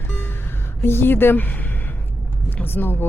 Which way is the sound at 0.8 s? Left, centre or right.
Left.